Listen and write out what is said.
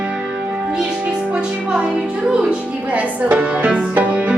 Ніжки спочивають, ручки весело танцюють.